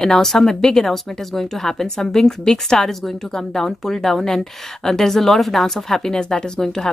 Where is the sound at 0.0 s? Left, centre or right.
Centre.